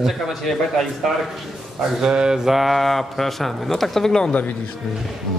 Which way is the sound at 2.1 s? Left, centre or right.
Right.